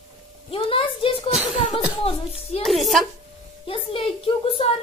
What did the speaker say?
И у нас здесь кое-какая возможность. Крыса. Если Кюкусан.